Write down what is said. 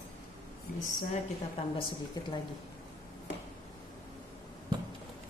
Bisa kita tambah sedikit lagi.